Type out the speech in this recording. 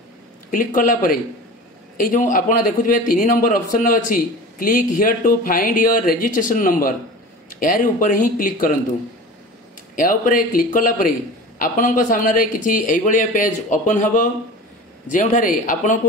Click କଲା ପରେ ଏଇ ଯେଉଁ ଆପଣ ଦେଖୁଥିବେ 3 ନମ୍ବର ଅପସନ୍ ଅଛି "Click here to find your registration number", ଏହାରି ଉପରେ ହିଁ କ୍ଲିକ୍ କରନ୍ତୁ। ଏହା ଉପରେ କ୍ଲିକ୍ କଲା ପରେ ଆପଣଙ୍କ ସାମ୍ନାରେ କିଛି ଏଇଭଳିଆ ପେଜ୍ ଓପନ୍ ହେବ, ଯେଉଁଠାରେ ଆପଣଙ୍କୁ।